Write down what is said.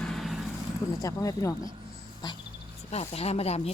คุณนะจ๊ะพ่อแม่พี่น้องเอ้ยไปสิพาไปหามาดามเฮ็ด